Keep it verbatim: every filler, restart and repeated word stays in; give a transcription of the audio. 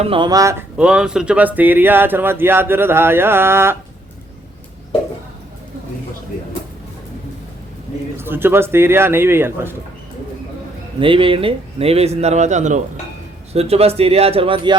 నోమ ఓం శృచుపస్థీర్యా చర్మద్యాద్విరధాయ. శృచుపస్థీర్యా నెయ్యి వేయాలి ఫస్ట్. నెయ్యి వేయండి. నెయ్యి వేసిన తర్వాత అందులో శృచుపస్థీర్యా చర్మద్యా.